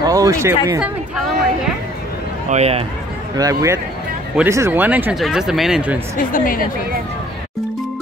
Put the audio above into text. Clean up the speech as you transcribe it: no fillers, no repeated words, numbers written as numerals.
Oh shit, text them and tell them we're here? Oh yeah. We're like, we had, well, this is one entrance or just the main entrance? This is the main entrance.